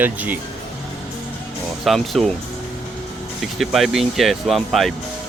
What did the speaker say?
LG. Oh, Samsung. 65 inches, 1.5.